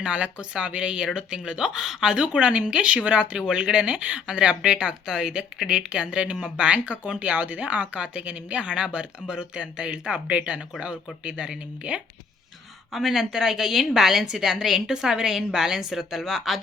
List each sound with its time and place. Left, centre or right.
0.0 s speech: right; by 2.1 s centre
2.1 s speech: right
12.9 s a woman's voice: centre